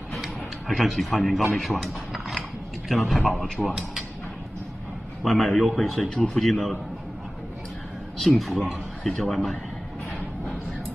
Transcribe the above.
还剩几块年糕没吃完，真的太饱了，吃不完。外卖有优惠，所以住附近的幸福了，可以叫外卖。